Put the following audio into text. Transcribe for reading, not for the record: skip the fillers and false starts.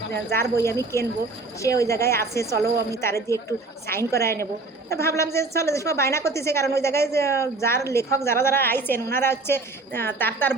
যার বই আমি কিনবো সে ওই জায়গায় আছে, চলো আমি তারে দিয়ে একটু সাইন করায় নেবো। তা ভাবলাম যে চলো, যে সময় বায়না করতেছে, কারণ ওই জায়গায় যার লেখক যারা যারা আইছেন ওনারা হচ্ছে তার তার।